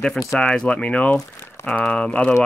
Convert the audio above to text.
Different size, let me know. Otherwise,